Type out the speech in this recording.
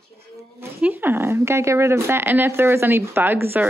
Yeah, gotta get rid of that. And if there was any bugs or